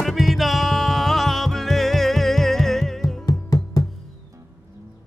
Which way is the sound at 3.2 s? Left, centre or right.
Left.